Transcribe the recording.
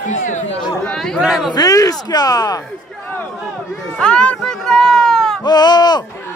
Fischia! Arbitro! Oh!